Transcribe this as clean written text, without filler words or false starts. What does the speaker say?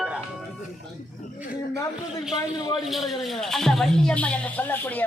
நீங்க மிரட்டுறதுக்கு பயந்து ஓடி கிடக்குறீங்க. அந்த வள்ளியம்மா என்று சொல்லக்கூடிய.